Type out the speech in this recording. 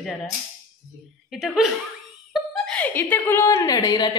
ಜರ ಇತ್ತೆ ಕುಲು ಅನ್ನಡು ಇರತೆ.